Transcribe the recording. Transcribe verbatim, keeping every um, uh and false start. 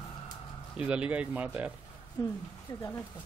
ही झाली का एक माळ तयार? ते झालं.